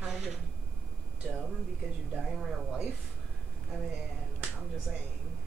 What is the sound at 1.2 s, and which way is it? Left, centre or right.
Speech, centre.